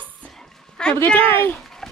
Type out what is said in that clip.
Have a good day.